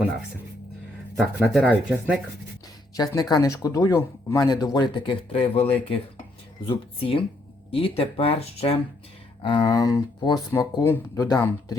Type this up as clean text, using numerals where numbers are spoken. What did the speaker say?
Переконався. Так, натираю часник. Часника не шкодую, у мене доволі таких три великих зубці. І тепер ще по смаку додам.